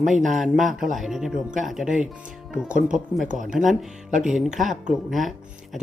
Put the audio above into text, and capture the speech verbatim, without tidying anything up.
ไม่นานมากเท่าไหร่นะท่านผู้ชมก็อาจจะได้ถูกค้นพบขึ้นมาก่อน เพราะฉะนั้นเราจะเห็นคราบกรุนะฮะอาจ